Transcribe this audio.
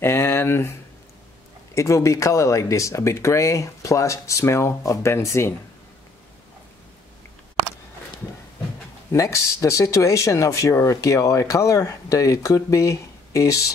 And it will be color like this, a bit gray plus smell of benzene. Next, the situation of your gear oil color that it could be is